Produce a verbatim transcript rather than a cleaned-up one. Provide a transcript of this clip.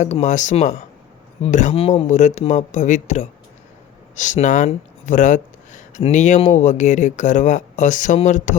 માસમાં બ્રહ્મ મુહૂર્તમાં પવિત્ર સ્નાન, વ્રત, નિયમો વગેરે કરવા અસમર્થ.